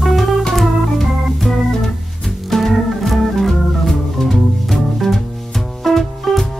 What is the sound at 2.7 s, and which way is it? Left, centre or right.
Organ, centre.